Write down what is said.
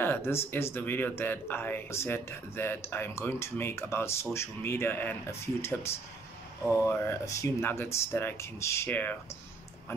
This is the video that I said that I'm going to make about social media and a few tips or a few nuggets that I can share on.